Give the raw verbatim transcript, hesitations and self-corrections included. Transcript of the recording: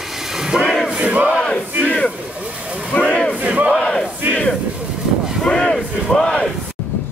Вбивці мають сісти! Вбивці мають сісти! Вбивці мають!